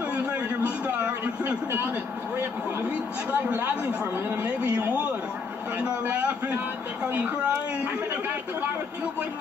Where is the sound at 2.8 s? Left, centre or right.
Right.